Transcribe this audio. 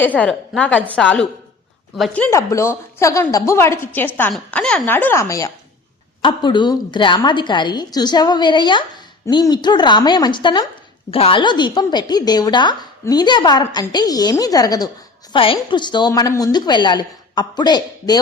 చేశారు, నాకు అది చాలు. వచ్చిన డబ్బులో సగం డబ్బు వాడికి ఇచ్చేస్తాను అని అన్నాడు రామయ్య. అప్పుడు గ్రామాధికారి, చూసావా వీరయ్య, నీ మిత్రుడు రామయ్య మంచితనం. గాల్లో దీపం పెట్టి దేవుడా నీదే భారం అంటే ఏమీ జరగదు. స్వయం కృషితో మనం ముందుకు వెళ్ళాలి. అప్పుడే.